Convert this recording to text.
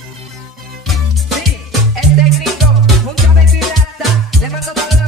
Sí, este gringo junto a Baby Rasta, le mando saludos.